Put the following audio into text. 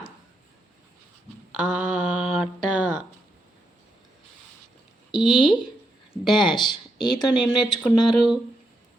ఆట. ఈ డాష్. ఈతో ఏం నేర్చుకున్నారు?